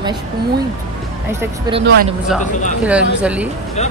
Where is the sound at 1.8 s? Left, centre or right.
Right.